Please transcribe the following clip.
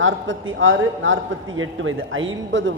46, 48 வயது, 50.